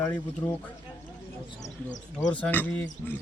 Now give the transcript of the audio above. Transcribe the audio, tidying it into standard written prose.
Budruk, Dhorsangavi.